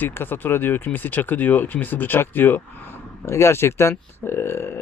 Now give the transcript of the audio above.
Kasatura diyor, kimisi çakı diyor, kimisi bıçak diyor. Gerçekten.